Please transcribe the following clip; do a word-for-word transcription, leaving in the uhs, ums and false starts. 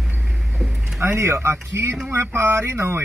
Ali, ó, aqui não é pare não.